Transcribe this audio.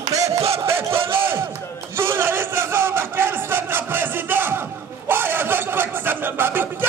Beto betone journaliste azoloba quel sorte ya président oyo azokotisa babi.